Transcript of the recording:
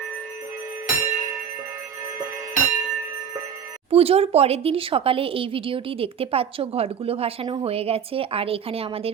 পুজোর পরের দিন সকালে এই ভিডিওটি দেখতে পাচ্ছ, ঘটগুলো ভাসানো হয়ে গেছে। আর এখানে আমাদের